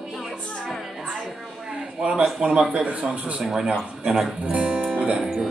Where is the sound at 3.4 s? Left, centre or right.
Centre.